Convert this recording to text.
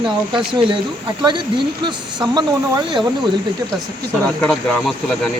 అవకాశమే లేదు. అట్లాగే దీంట్లో సంబంధం ఉన్న వాళ్ళు ఎవరిని వదిలిపెట్టే ప్రసక్తి కూడా లేదు. అక్కడ గ్రామస్తులకు కానీ.